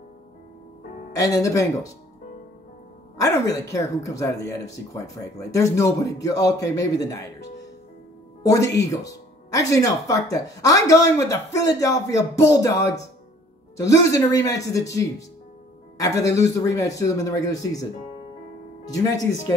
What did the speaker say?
And then the Bengals. I don't really care who comes out of the NFC, quite frankly. There's nobody good. Okay, maybe the Niners. Or the Eagles. Actually, no, fuck that. I'm going with the Philadelphia Bulldogs to lose in a rematch to the Chiefs after they lose the rematch to them in the regular season. Did you not see the schedule?